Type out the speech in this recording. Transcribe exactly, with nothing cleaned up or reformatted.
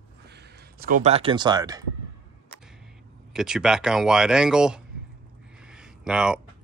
Let's go back inside. Get you back on wide angle. Now,